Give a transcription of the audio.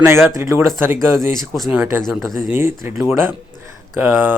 థ్రెడ్లు కూడా సరిగ్గా చేసి కూర్చుని పెట్టాల్సి ఉంటుంది. దీన్ని థ్రెడ్లు కూడా.